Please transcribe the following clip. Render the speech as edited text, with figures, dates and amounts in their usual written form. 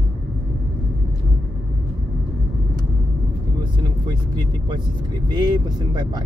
Se você não for inscrito, pode se inscrever, você não vai pagar.